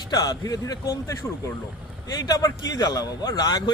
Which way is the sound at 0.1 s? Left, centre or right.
Left.